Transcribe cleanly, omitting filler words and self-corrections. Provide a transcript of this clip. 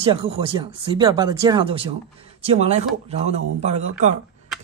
线和火线随便把它接上就行。接完了以后，然后呢，我们把这个盖儿。